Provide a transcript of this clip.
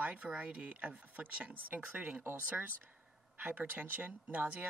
Wide variety of afflictions, including ulcers, hypertension, nausea,